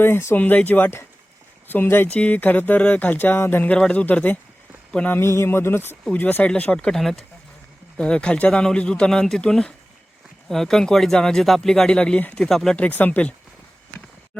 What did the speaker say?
सोमजाईची वाट. सोमजाईची खरं तर खालच्या धनगरवाड्यात उतरते, पण आम्ही मधूनच उजव्या साईडला शॉर्टकट हाणत खालच्या दानवलीत उतरणार आणि तिथून कंकवाडीत जाणार. जिथं आपली गाडी लागली तिथं आपला ट्रेक संपेल.